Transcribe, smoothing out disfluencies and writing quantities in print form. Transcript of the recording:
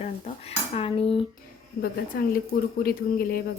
आणि बघा, चांगले कुरकुरीत होऊन गेले बघा.